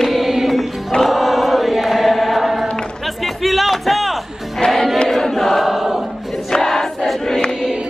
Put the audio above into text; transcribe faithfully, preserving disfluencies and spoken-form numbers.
Oh yeah. Das geht viel lauter! And you know, it's just a dream.